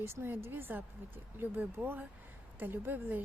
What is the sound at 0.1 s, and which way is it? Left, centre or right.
Speech, right.